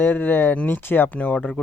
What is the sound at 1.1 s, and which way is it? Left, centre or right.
Speech, left.